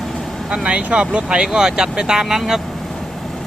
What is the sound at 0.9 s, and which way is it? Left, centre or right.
Speech, right.